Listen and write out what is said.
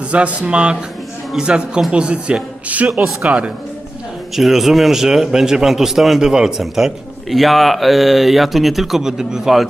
Za smak i za kompozycję. 3 Oscary. Czyli rozumiem, że będzie pan tu stałym bywalcem, tak? Ja tu nie tylko będę bywalcem.